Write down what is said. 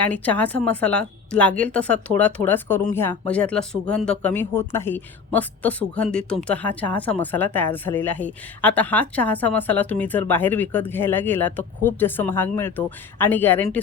आणि चहाचा मसाला लागेल तसा थोडा थोडाच करून घ्या, म्हणजे यातला सुगंध कमी होत नाही. मस्त सुगंधित तुमचा हा चहाचा मसाला तयार झालेला आहे. आता हा चहाचा मसाला तुम्ही जर बाहेर विकत घ्यायला गेला तर खूप जास्त महाग मिळतो आणि गॅरंटी.